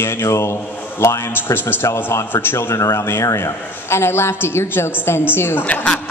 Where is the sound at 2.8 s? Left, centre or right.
Left.